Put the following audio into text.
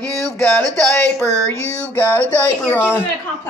You've got a diaper. You've got a diaper on.